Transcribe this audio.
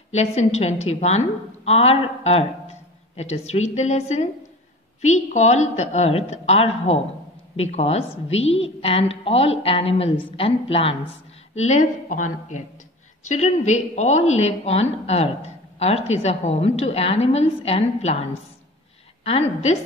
Lesson 21, Our Earth. Let us read the lesson. We call the earth our home because we and all animals and plants live on it. Children, we all live on earth. Earth is a home to animals and plants. And this